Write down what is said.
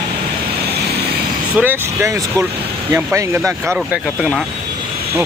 Suresh driving school. என் பையன் இங்கே தான் கார் ஓட்ட கற்றுக்கினான். நம்ம.